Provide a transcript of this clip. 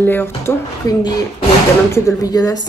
Le 8, quindi niente, non chiudo il video adesso.